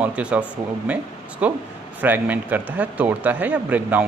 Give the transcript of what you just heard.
Molecules of food में इसको fragment करता है, तोड़ता है या ब्रेक डाउन।